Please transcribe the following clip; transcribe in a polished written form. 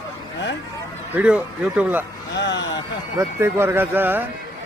Video यूट्यूबला प्रत्येक वर्गाचा.